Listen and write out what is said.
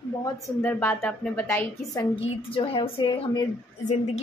बहुत सुंदर बात आपने बताई कि संगीत जो है उसे हमें ज़िंदगी।